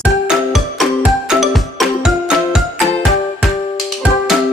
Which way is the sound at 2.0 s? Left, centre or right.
Centre.